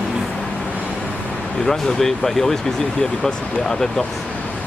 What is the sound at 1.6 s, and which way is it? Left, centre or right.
Speech, centre.